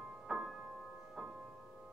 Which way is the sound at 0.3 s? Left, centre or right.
Centre.